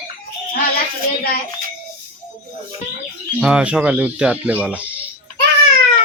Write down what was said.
হ্যাঁ, সকালে উঠতে আটলে ভালো।